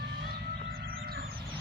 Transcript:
(no speech)